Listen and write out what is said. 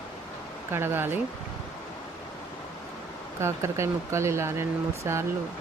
కడగాలి. కాకరకాయ ముక్కలు ఇలా 2-3 సార్లు.